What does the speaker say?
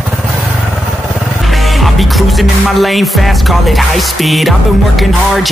I be cruising in my lane fast, call it high speed. I've been working hard.